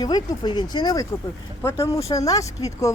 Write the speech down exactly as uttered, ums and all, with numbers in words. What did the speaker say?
Викупив він чи не викупив? Тому що наш квітковий.